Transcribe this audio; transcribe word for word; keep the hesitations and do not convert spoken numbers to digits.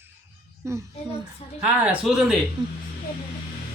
సూది ఉంది.